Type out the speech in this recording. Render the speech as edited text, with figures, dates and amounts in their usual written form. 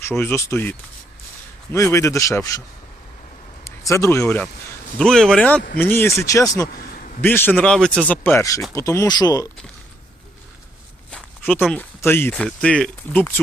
Що ось стоїть. Ну і вийде дешевше. Це другий варіант. Другий варіант мені, якщо чесно, більше нравиться за перший, тому що. Що там таїти? Ти дубцю.